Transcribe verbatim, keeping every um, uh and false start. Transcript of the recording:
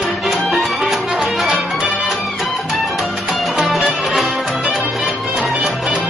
(no speech)